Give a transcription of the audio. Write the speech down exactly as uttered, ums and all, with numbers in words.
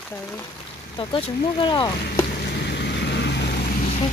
Tao có chúng mua cái lò.